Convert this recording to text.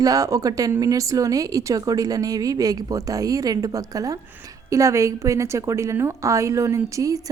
ఇలా ఒక 10 మినిట్స్లోనే ఈ చకోడీలు అనేవి వేగిపోతాయి రెండు పక్కల. ఇలా వేగిపోయిన చకోడీలను ఆయిల్లో నుంచి